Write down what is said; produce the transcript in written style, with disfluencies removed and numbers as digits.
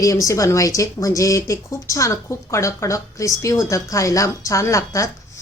मीडियमचे बनवायचे, म्हणजे ते खूप छान, खूप कडक कडक क्रिस्पी होतात, खायला छान लागतात.